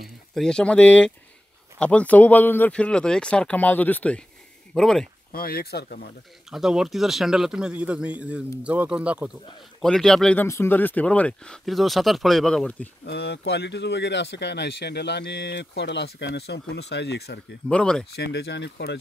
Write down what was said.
तर याच्यामध्ये आपण चौबाजून जर फिरलं तर एकसारखा माल जो दिसतोय, बरोबर आहे? हा, एकसारखा माल आहे. आता वरती जर शेंड्याला तुम्ही इथं मी जवळ करून दाखवतो, क्वालिटी आपल्याला एकदम सुंदर दिसते, बरोबर आहे? तिथे जवळ 7-8 फळं आहे बघा वरती. क्वालिटीचं वगैरे असं काय नाही, शेंड्याला आणि खोडाला असं काय नाही, संपूर्ण साईज एकसारखी. बरोबर आहे. शेंड्याच्या आणि खोडाची.